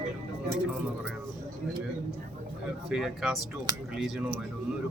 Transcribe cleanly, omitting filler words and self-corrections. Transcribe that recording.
ഒന്നിക്കണമെന്ന് പറയാനുള്ളത്. അതിൽ കാസ്റ്റോ റിലീജിയനോ അതിലൊന്നും ഒരു.